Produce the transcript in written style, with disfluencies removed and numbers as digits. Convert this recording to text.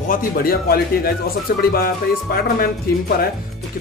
बहुत ही बढ़िया क्वालिटी है गाइस। और सबसे बड़ी बात है ये स्पाइडरमैन थीम पर है, तो।